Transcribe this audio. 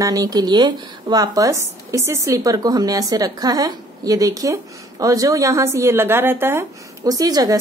बनाने के लिए वापस इसी स्लीपर को हमने ऐसे रखा है, ये देखिए, और जो यहाँ से ये लगा रहता है उसी जगह।